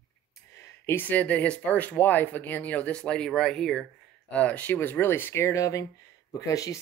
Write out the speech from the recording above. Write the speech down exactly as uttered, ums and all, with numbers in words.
He said that his first wife, again, you know, this lady right here, uh, she was really scared of him because she